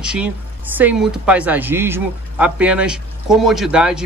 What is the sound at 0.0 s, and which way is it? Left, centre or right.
Speech, centre.